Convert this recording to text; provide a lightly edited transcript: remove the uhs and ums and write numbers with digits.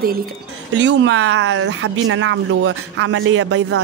ذلك. اليوم حبينا نعملوا عملية بيضاء.